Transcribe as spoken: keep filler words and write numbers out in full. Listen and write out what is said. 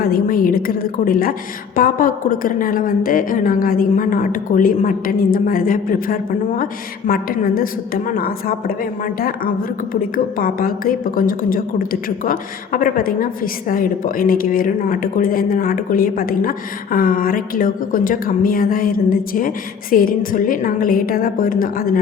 அதிகமாக எடுக்கிறது கூட இல்லை. பாப்பாவுக்கு கொடுக்குறனால வந்து நாங்கள் அதிகமாக நாட்டுக்கோழி, மட்டன் இந்த மாதிரி தான் ப்ரிஃபர் பண்ணுவோம். மட்டன் வந்து சுத்தமாக நான் சாப்பிடவே மாட்டேன். அவருக்கு பிடிக்கும். பாப்பாவுக்கு இப்போ கொஞ்சம் கொஞ்சம் கொடுத்துட்ருக்கோம். அப்புறம் பார்த்திங்கன்னா ஃபிஷ் தான் எடுப்போம். இன்றைக்கி வெறும் நாட்டுக்கோழி தான். இந்த நாட்டுக்கோழியே பார்த்திங்கன்னா அரை கிலோவுக்கு கொஞ்சம் கம்மியாக தான் இருந்துச்சு. சரின்னு சொல்லி நாங்கள் லேட்டாக தான் போயிருந்தோம். அதனால.